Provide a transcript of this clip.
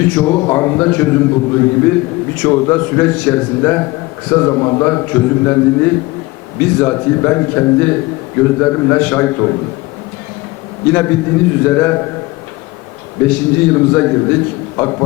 Birçoğu anında çözüm bulduğu gibi birçoğu da süreç içerisinde kısa zamanda çözümlendiğini bizzati ben kendi gözlerimle şahit oldum. Yine bildiğiniz üzere 5. yılımıza girdik. AK